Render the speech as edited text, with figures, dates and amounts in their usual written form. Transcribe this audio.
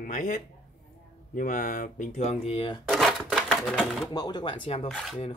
Máy hết. Nhưng mà bình thường thì đây là mình đúc mẫu cho các bạn xem thôi, nên.